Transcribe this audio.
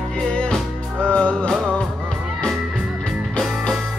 It alone.